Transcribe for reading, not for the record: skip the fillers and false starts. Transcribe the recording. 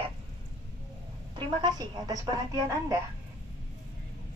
Terima kasih atas perhatian Anda.